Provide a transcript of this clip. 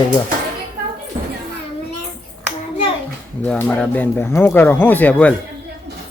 જો જો અમારા બેન ભાઈ શું કરો, શું છે બોલ?